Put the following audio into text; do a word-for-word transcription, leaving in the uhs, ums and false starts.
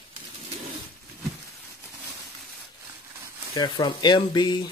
They're from M B.